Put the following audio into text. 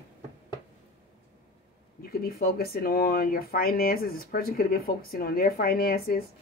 You could be focusing on your finances. This person could have been focusing on their finances.